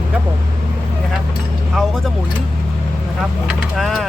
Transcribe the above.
ครับผม นี่ฮะเพลาก็จะหมุน นะครับหมุน